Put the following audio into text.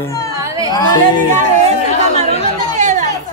A ver, no le digas eso, el camarón, ¿dónde queda?